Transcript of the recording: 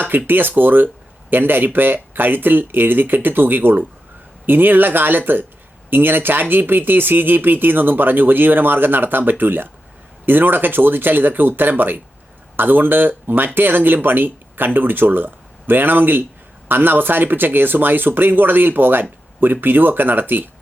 കിട്ടിയ സ്കോറ് എന്റെ അരിപ്പെ കഴുത്തിൽ എഴുതി കെട്ടിത്തൂക്കിക്കോളൂ. ഇനിയുള്ള കാലത്ത് ഇങ്ങനെ ChatGPT CGPT എന്നൊന്നും പറഞ്ഞ് ഉപജീവനമാർഗം നടത്താൻ പറ്റില്ല. ഇതിനോടൊക്കെ ചോദിച്ചാൽ ഇതൊക്കെ ഉത്തരം പറയും. അതുകൊണ്ട് മറ്റേതെങ്കിലും പണി കണ്ടുപിടിച്ചോളുക. വേണമെങ്കിൽ അന്ന് അവസാനിപ്പിച്ച കേസുമായി സുപ്രീം കോടതിയിൽ പോകാൻ ഒരു പിരിവൊക്കെ നടത്തി.